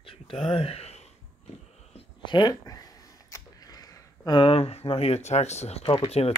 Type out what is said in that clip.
Two die. Okay. Now he attacks Palpatine.